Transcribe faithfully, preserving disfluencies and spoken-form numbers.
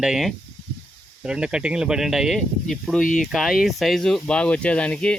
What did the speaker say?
రెండు కటింగ్లు పడి ఉన్నాయి. ఇప్పుడు ఈ కాయ సైజు బాగా వచ్చేదానికి.